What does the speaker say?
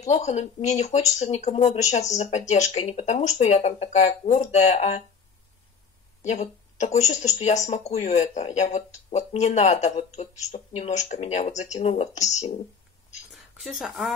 Плохо, но мне не хочется никому обращаться за поддержкой. Не потому, что я там такая гордая, а я вот такое чувство, что я смакую это. Я вот мне надо, вот чтобы немножко меня вот затянуло в трясину. Ксюша, а